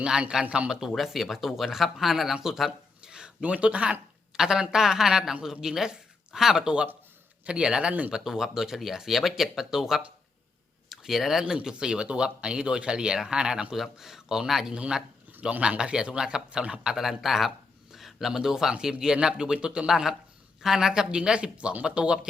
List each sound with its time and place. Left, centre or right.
0.0 s speech: centre
0.9 s speech: centre
3.0 s a sound: centre
3.4 s speech: right
4.4 s a woman's voice: centre
8.1 s speech: centre
11.5 s speech: centre
14.7 s speech: centre
15.3 s a sound: right
15.8 s speech: centre
16.9 s speech: centre; by 22.3 s right